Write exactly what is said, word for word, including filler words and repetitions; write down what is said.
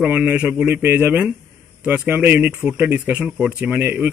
ক্রমান্বয়ে সবগুলোই পেয়ে যাবেন। তো আজকে আমরা ইউনিট ফোরটা ডিসকাশন করছি, মানে ওই।